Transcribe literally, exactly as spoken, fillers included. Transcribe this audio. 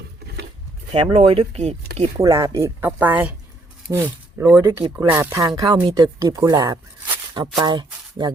แถมโรยด้วยกลีบกลีบกุหลาบอีกเอาไป นี่โรยด้วยกลีบกุหลาบทางเข้ามีแต่กลีบกุหลาบ เอาไปอยาก